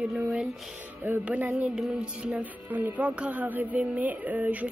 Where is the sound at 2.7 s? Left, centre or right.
Right.